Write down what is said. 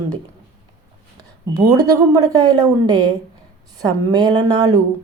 బూడిద గుమ్మడికాయలో ఉండే సమ్మేళనాలు.